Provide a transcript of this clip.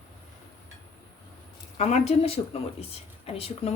আমার জন্য শুকনো মরিচ, আমি শুকনো।